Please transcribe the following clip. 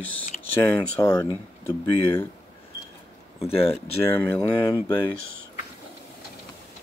James Harden, the beard. We got Jeremy Lin base.